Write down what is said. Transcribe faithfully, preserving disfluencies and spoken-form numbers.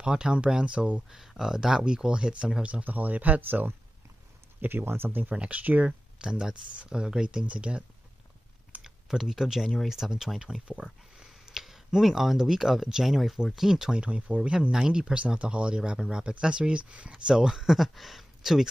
Pawtown brand, so uh, that week will hit seventy-five percent off the holiday pet. So if you want something for next year, then that's a great thing to get for the week of January seventh, twenty twenty-four. Moving on, the week of January fourteenth, twenty twenty-four, we have ninety percent off the holiday wrap and wrap accessories. So two weeks